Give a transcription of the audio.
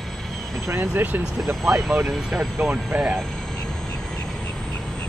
It transitions to the flight mode and it starts going fast.